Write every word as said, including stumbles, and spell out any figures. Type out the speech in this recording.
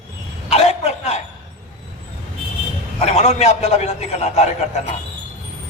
अनेक प्रश्न आहे आणि म्हणून मी आपल्याला विनंती करणार कार्यकर्त्यांना.